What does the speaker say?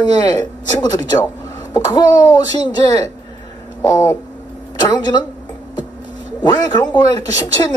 친구들이죠. 뭐 그것이 이제 정용진은 왜 그런 거에 이렇게 심취했는지.